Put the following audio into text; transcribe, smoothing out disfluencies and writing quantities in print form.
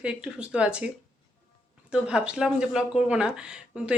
একটু সুস্থ আছি। তো ভাবছিলাম যে ব্লগ করবো না, কিন্তু।